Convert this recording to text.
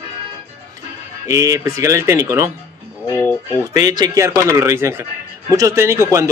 Especificarle al técnico, ¿no? O usted chequear cuando lo revisen. Muchos técnicos cuando